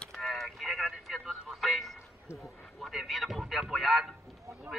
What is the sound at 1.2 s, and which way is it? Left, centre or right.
Music, centre.